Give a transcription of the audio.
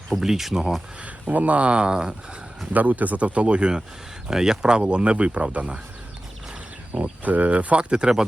Публічного, вона, даруйте за тавтологію, як правило, не виправдана. От, факти треба.